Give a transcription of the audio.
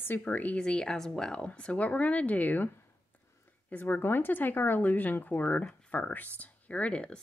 Super easy as well. So what we're going to do is we're going to take our illusion cord first. Here it is.